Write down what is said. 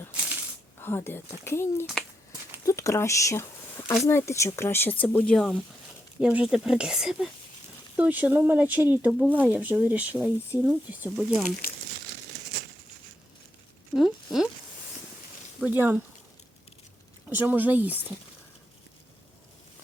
Гади отакенні. Тут краще. А знаєте, що краще? Це бодіам. Я вже тепер для себе точно, ну, в мене чаріто була, я вже вирішила її цінути. Все, бодіам. М? М? Бодіам. Вже можна їсти.